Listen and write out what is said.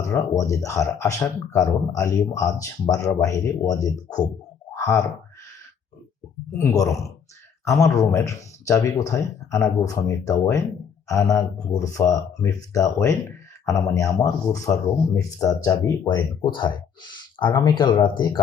ওয়াজিদ হার আসান কারণ, আলিয়ম আজ, বাররা বাহিরে, ওয়াজিদ খুব, হার গরম। আমার রুমের চাবি কোথায়? আনা গুরফা মিফতা ওয়েন. আনা গুরফা মিফতা ওয়েন. আনা মানে আমার, গুরফার রুম, মিফতা চাবি, ওয়েন কোথায়। আগামীকাল রাতে।